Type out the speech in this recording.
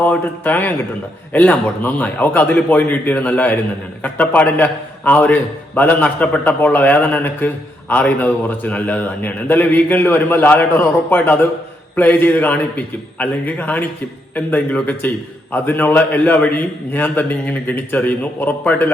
ആയിട്ട് തേങ്ങ കിട്ടുന്നുണ്ട്. എല്ലാം പോട്ടെ, നന്നായി. അവൾക്ക് അതിൽ പോയിന്റ് കിട്ടിയത് നല്ല കാര്യം തന്നെയാണ്. കഷ്ടപ്പാടിന്റെ ആ ഒരു ബലം നഷ്ടപ്പെട്ടപ്പോൾ ഉള്ള വേദന എനിക്ക് അറിയുന്നത് കുറച്ച് നല്ലത് തന്നെയാണ്. എന്തായാലും വീക്കെൻഡിൽ വരുമ്പോൾ ലാലേട്ടൻ ഉറപ്പായിട്ട് അത് പ്ലേ ചെയ്ത് കാണിപ്പിക്കും, അല്ലെങ്കിൽ കാണിക്കും, എന്തെങ്കിലുമൊക്കെ ചെയ്യും. അതിനുള്ള എല്ലാ വഴിയും ഞാൻ തന്നെ ഇങ്ങനെ ഗണിച്ചറിയുന്നു. ഉറപ്പായിട്ട്.